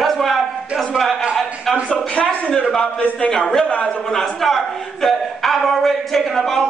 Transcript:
That's why I'm so passionate about this thing. I realize that when I start that I've already taken up all